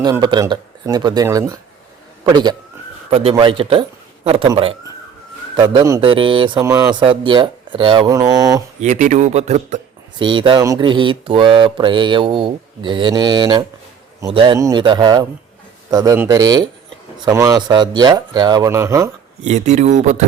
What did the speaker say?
82 എന്നീ പദ്യങ്ങളിൽ നിന്ന് പഠിക്കാം. പദ്യം വായിച്ചിട്ട് അർത്ഥം പറയാം. തദന്തരേ സമാസാദ്യ രാവണോ യതിരൂപധൃത് സീതാം ഗൃഹീത്വാ പ്രയയൗ ഗഗനേന മുദാന്വിതഃ. തദന്തരേ സമാസാദ്യ രാവണഃ യതിരൂപധൃത്.